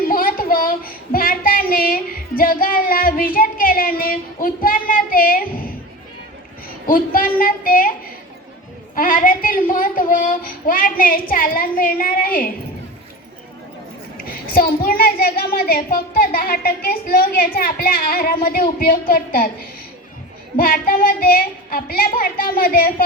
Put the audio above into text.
महत्त्व भारताने जगाला विशद केल्याने उत्पन्न ते आहारातील महत्त्व वाढण्यास चालना मिळणार आहे. संपूर्ण जगामध्ये फक्त 10%च लोक याचा आपल्या आहारामध्ये उपयोग करतात. आपल्या भारतामध्ये.